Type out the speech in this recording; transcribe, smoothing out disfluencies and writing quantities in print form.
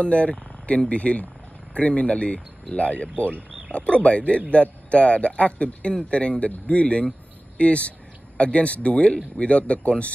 Can be held criminally liable, provided that the act of entering the dwelling is against the will, without the consent.